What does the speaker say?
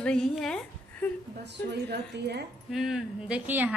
रही है, बस सोई रहती है। देखिए।